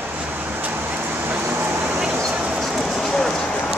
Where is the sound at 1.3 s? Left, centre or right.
Right.